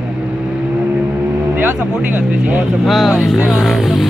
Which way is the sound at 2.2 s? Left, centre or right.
Right.